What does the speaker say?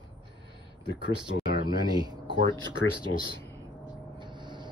The crystals are many quartz crystals.